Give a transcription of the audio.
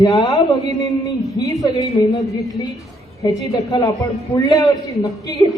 या भगिनींनी ही सगळी मेहनत घेतली, ह्याची दखल आपण पुढल्या वर्षी नक्की घेतली.